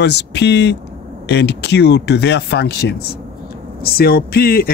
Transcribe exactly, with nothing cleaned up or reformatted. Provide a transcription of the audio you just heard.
P and Q to their functions. Cell P.